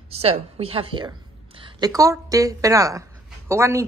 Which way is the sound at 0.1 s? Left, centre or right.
Right.